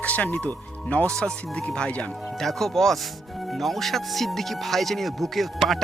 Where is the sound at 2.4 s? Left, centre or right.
Centre.